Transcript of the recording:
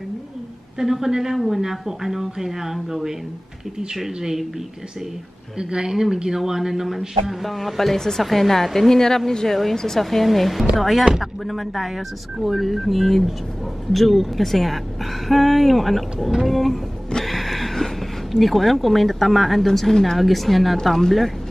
Me. Tanong ko na lang muna kung anong kailangan gawin kay Teacher JB kasi kagaya niya, may ginawa na naman siya. Iba nga pala yung sasakyan natin. Hiniram ni Jeo yung sasakyan eh. So, ayan, takbo naman tayo sa school ni Ju. Kasi nga, ay, yung anak ko. Hindi ko alam kung may natamaan doon sa hinagis niya na tumbler.